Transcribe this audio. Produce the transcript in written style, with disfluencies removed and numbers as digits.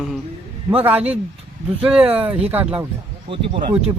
मग आणि दुसरे हे काढ लावलं. पोथी पुराण. पोथी.